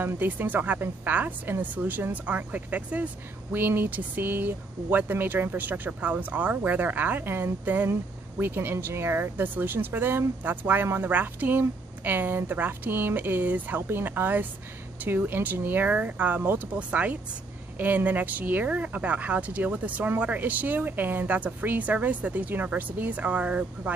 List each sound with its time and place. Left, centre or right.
0.0 s speech: right